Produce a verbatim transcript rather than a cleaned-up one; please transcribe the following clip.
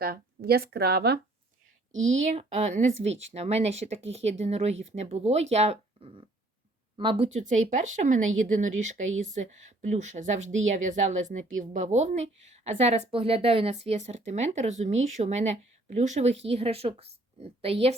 Яскрава і е, незвична. У мене ще таких єдинорогів не було. Я, мабуть, це і перша в мене єдиноріжка із плюша. Завжди я в'язала з напівбавовни, а зараз поглядаю на свій асортимент і розумію, що в мене плюшевих іграшок стає.